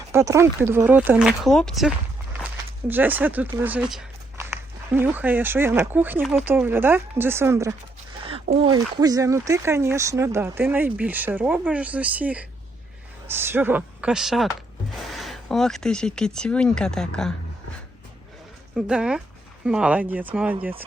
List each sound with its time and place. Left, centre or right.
0.1 s speech: centre
2.9 s speech: centre
18.8 s speech: centre